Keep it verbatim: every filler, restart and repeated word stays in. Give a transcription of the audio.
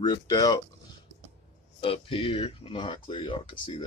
Ripped out up here. I don't know how clear y'all can see that.